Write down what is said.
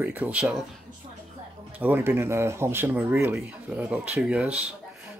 Pretty cool setup. I've only been in a home cinema really for about 2 years.